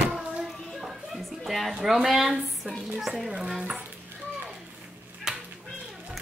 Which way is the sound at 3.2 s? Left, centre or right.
Centre.